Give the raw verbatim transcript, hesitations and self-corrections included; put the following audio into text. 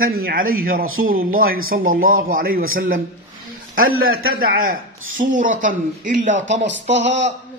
عليه رسول الله صلى الله عليه وسلم ألا تدع صورة إلا طمستها.